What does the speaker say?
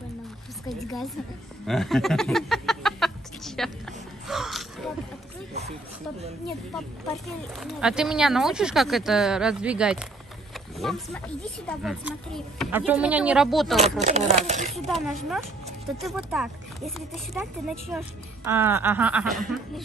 Пускать газ. Нет, портфель. Нет. А ты меня научишь, как это раздвигать? Мам, иди сюда, вот, смотри. А то у меня не работало в прошлый раз. Если ты сюда нажмешь, то ты вот так. Если ты сюда, ты начнешь. А, ага.